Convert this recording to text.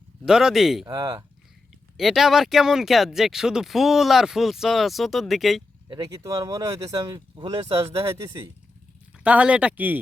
দরদি, হ্যাঁ। এটা আবার কেমন ক্ষেত যে শুধু ফুল আর ফুল চতুর্দিকেই? এটা কি তোমার মনে হইতেছে আমি ফুলের চাষ দেখাইতেছি? তাহলে এটা কি?